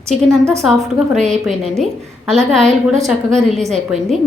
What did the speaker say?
Chicken అంతా సాఫ్ట్గా fry అయిపోయిందండి. అలాగే ఆయిల్ కూడా చక్కగా రిలీజ్ అయిపోయింది.